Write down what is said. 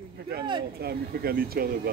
Pick on her all the time. We pick on each other about.